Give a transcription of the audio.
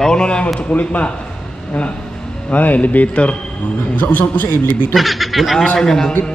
Kauno na mo chocolate ma. Ano? Ano elevator. Unsa elevator? Wala na sa imong bukid.